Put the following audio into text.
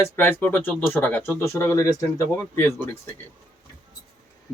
Price পড়বে 1400 টাকা। 1400 টাকা হলে ড্রেসটা নিতে পারবেন পিএস বুটিক্স থেকে।